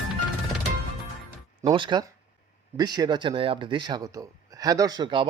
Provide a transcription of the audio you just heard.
নমস্কার, বিশ্বের রচনায় আপনাদের স্বাগত। হ্যাঁ দর্শক, আবার।